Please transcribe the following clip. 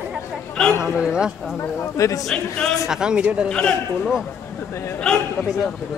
Alhamdulillah, alhamdulillah. Ladies. Akang video dari nomor 10. Ke video, ke video.